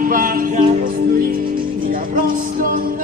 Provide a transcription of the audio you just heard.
Багато сторін, я просто.